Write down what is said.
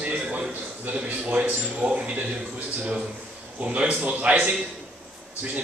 Und würde mich freuen, Sie morgen wieder hier begrüßen zu dürfen. Um 19:30 Uhr zwischen den